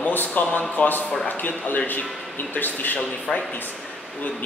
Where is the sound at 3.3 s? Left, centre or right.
Centre.